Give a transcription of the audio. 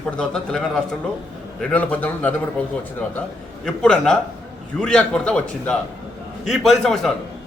తర్వాత తెలంగాణ రాష్ట్రంలో 2014లో నరేంద్ర మోడీ ప్రభుత్వం వచ్చిన తర్వాత ఎప్పుడన్నా యూరియా కొరత వచ్చిందా ఈ 10 సంవత్సరాలు?